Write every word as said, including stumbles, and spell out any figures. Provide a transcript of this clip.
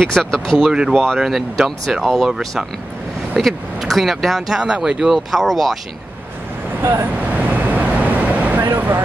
Picks up the polluted water and then dumps it all over something. They could clean up downtown that way, do a little power washing. Right over our